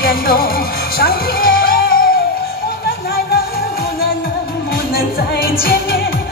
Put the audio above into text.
感动上天，我们还能不能再见面？